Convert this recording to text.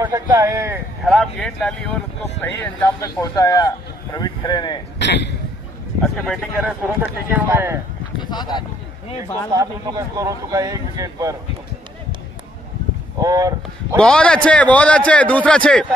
आवश्यकता है, खराब गेंद डाली और उसको सही अंजाम तक पहुंचाया प्रवीण खरे ने। अच्छी बैटिंग कर रहे, शुरू से टिके हुए हैं। 107 रनों का स्कोर हो चुका है एक विकेट पर। और बहुत अच्छे, बहुत अच्छे, दूसरा छह।